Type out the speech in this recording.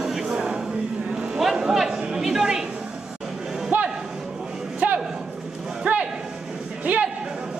1 point, Midori. 1, 2, 3, the end.